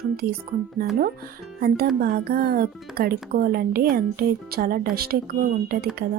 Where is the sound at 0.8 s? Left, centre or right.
Right.